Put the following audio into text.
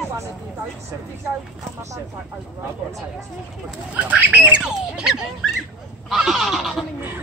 One if you go, oh, my mum's like over.